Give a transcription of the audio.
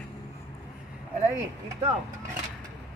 Olha aí, então.